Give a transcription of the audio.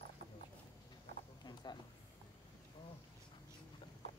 Yang.